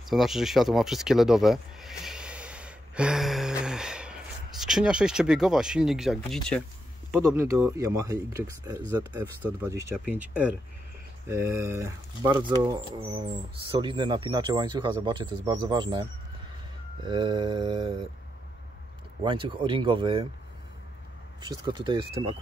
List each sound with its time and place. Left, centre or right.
0.1 s sheep: centre
7.1 s speech: centre
19.2 s speech: right
21.4 s speech: centre